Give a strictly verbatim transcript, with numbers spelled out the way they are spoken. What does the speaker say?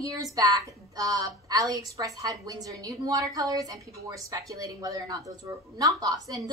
Years back, uh, AliExpress had Winsor Newton watercolors, and people were speculating whether or not those were knockoffs. And